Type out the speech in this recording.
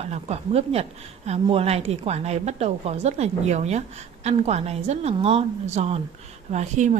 Là quả mướp Nhật. Mùa này thì quả này bắt đầu có rất là nhiều nhé. Ăn quả này rất là ngon, giòn và khi mà.